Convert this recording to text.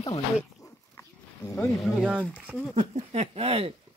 Quand même. Oui. Ah oui, plus regarde.